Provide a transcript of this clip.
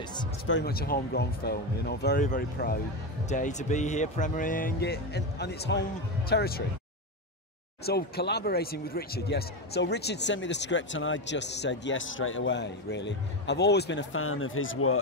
It's very much a homegrown film, you know, very, very proud day to be here premiering it on its home territory. So collaborating with Richard, yes. So Richard sent me the script and I just said yes straight away, really. I've always been a fan of his work.